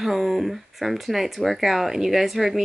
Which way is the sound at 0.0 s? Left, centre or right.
Centre.